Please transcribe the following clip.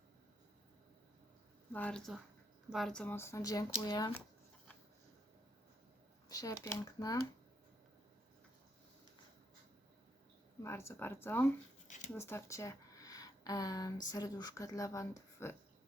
Bardzo, bardzo mocno dziękuję. Przepiękne. Bardzo, bardzo. Zostawcie serduszka dla Wandy w